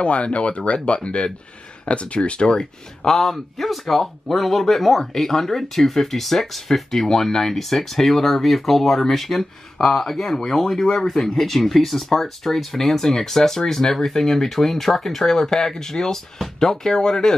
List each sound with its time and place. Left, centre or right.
0.0 s speech: left
2.4 s speech: left
3.1 s speech: centre
10.2 s speech: left
10.5 s speech: centre